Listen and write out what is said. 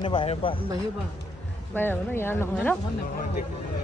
বাহিৰৰ পৰা? বাহিৰৰ পৰা। বাহিৰৰ ন, ইয়াৰ নহয় ন?